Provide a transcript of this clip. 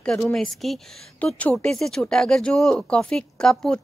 करूँ मैं इसकी तो छोटे से छोटा अगर जो कॉफ़ी कप होता।